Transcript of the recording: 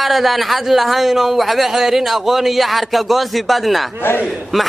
Mucaaradaan xad lahayn oon waxba xeerin aqoon iyo xarka goosi badna.